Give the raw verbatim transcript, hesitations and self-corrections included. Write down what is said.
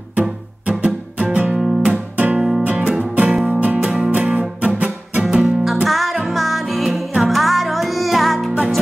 I'm out of money, I'm out of luck, but